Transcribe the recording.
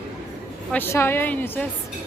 Aşağıya ineceğiz.